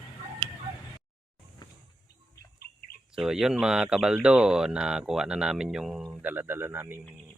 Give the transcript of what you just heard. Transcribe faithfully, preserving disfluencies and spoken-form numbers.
So yun mga kabaldo, nakuha na namin yung dala-dala naming.